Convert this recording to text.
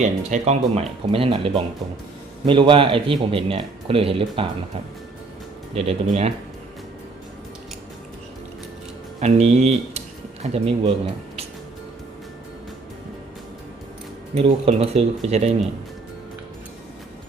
ลี่ยนใช้กล้องตัวใหม่ ผมไม่ถนัดเลยบอกตรง ไม่รู้ว่าไอ้ที่ผมเห็นเนี่ย คนอื่นเห็นหรือเปล่านะครับ เดี๋ยวเดี๋ยวดูนะ อันนี้น่าจะไม่ work แล้ว ไม่รู้คนเขาซื้อไปใช้ได้ไง